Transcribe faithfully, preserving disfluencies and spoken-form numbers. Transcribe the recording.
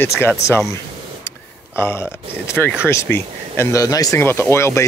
It's got some, uh, it's very crispy. And the nice thing about the oil-based